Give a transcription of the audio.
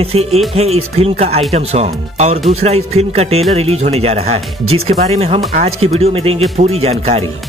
से एक है इस फिल्म का आइटम सॉन्ग और दूसरा इस फिल्म का ट्रेलर रिलीज होने जा रहा है, जिसके बारे में हम आज की वीडियो में देंगे पूरी जानकारी।